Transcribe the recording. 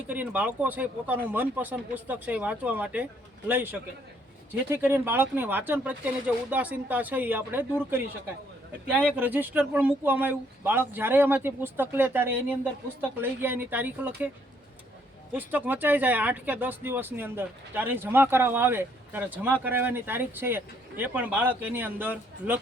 કરીને બાળકો છે એ પોતાનું મનપસંદ પુસ્તક છે એ વાંચવા માટે લઈ શકે, જેથી કરીને બાળકની વાંચન પ્રત્યેની જે ઉદાસીનતા છે એ આપણે દૂર કરી શકાય. ત્યાં એક રજિસ્ટર પણ મૂકવામાં આવ્યું. બાળક જ્યારે એમાંથી પુસ્તક લે ત્યારે એની અંદર પુસ્તક લઈ ગયા એની તારીખ લખે. પુસ્તક વંચાઈ જાય 8 કે 10 દિવસની અંદર, ત્યારે જમા કરાવવા આવે ત્યારે જમા કરાવવાની તારીખ છે એ પણ બાળક એની અંદર લખે.